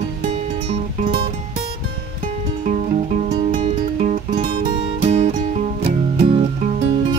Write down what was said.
(no speech)